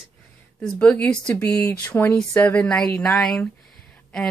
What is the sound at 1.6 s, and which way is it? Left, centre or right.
Speech, left.